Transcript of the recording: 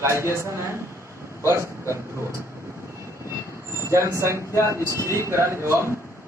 Sterilization and birth control, जनसंख्या स्थिरीकरण एवं।